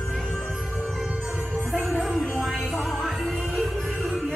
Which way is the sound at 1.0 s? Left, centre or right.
Centre.